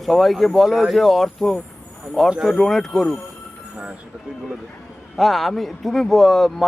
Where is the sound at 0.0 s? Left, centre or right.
Centre.